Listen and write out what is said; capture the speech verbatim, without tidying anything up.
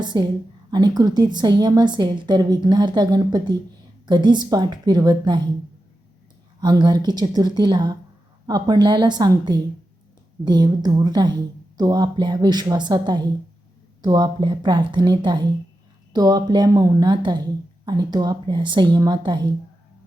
असेल आणि कृतीत संयम असेल तर विघ्नहर्ता गणपती कधीच पाठ फिरवत नाही. अंगारकी चतुर्थीला आपल्याला सांगते, देव दूर नाही, तो आपल्या विश्वासात आहे, तो आपल्या प्रार्थनेत आहे, तो आपल्या मौनात आहे आणि तो आपल्या संयमात आहे.